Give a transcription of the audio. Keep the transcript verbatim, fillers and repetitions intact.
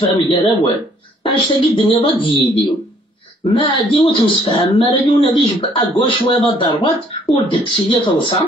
gar-awen. Annect-agi d-tenniḍ ad d-yili. ما عادي وتمسفهم ما راه يونا دي جب à gauche ويضا droite ور دتسيلي تلصا.